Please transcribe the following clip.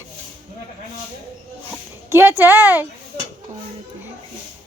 কি হয়েছে?